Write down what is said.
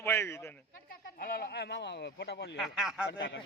ભાઈ તને. હાલો હાલો, આ મામા ફોટા પાડી લ્યો.